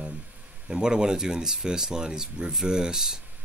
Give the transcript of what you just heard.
And what I want to do in this first line is reverse.